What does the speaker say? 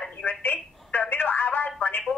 USA। र मेरो आवाज भनेको।